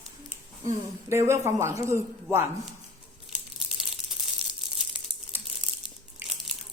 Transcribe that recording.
เลเวลความหวานก็คือหวาน